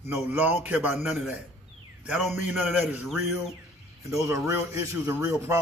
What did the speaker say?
No law. I don't care about none of that. That don't mean none of that is real, and those are real issues and real problems.